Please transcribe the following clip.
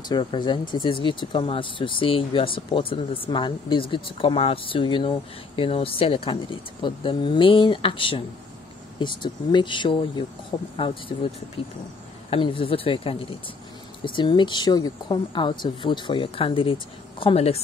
To represent. It is good to come out to say you are supporting this man. It is good to come out to, sell a candidate. But the main action is to make sure you come out to vote for people. I mean, to vote for your candidate. Is to make sure you come out to vote for your candidate come election.